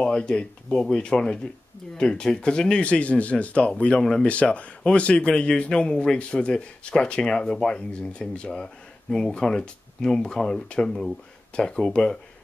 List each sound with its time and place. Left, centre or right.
0.0 s a man's voice: centre
4.0 s a man's voice: centre
4.3 s a man's voice: left